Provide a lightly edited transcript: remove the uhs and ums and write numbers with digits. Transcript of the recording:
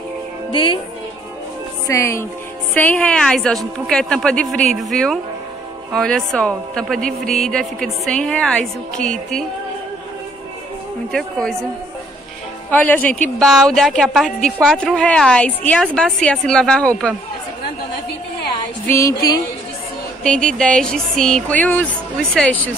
De 100. R$ 100, ó, gente, porque é tampa de vidro, viu? Olha só, tampa de vidro, aí fica de R$ 100 o kit. Muita coisa. Olha, gente, balde aqui a partir de R$ 4. E as bacias assim, lavar roupa? Essa grandona é R$ 20. 20. Tem de 10, de 5. E os cestos?